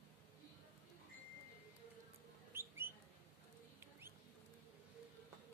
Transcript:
(no speech)